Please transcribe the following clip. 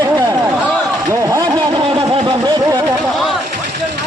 Johar doctor Babasaheb Ambedkar.